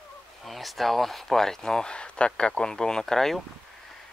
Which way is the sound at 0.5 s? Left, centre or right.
Centre.